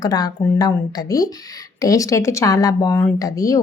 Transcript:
రాకుండా ఉంటుంది. టేస్ట్ అయితే చాలా బాగుంటుంది.